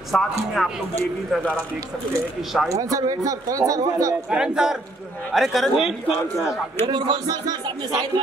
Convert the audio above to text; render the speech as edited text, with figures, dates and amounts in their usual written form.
साथ ही में आप लोग ये भी नज़ारा देख सकते हैं कि Shahid Karan sir, wait sir, Karan sir, hold sir, Karan sir, अरे करण।